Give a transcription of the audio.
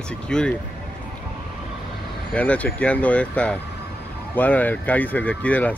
Security que anda chequeando esta cuadra del Kaiser de aquí de la